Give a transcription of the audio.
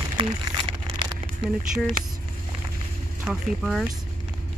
Cakes, miniatures, toffee bars.